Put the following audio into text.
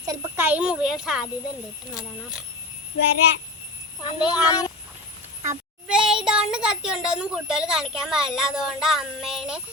ചിലപ്പോ കൈ മുറിയാൻ സാധ്യത ഉണ്ട് കേട്ടോ നല്ലോണം. വരാൻ ബ്ലേഡ് കൊണ്ട് കത്തി കൊണ്ടൊന്നും കുട്ടികൾ കാണിക്കാൻ പാടില്ല. അതുകൊണ്ട് അമ്മേനെ.